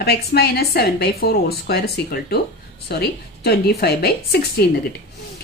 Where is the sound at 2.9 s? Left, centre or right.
Left.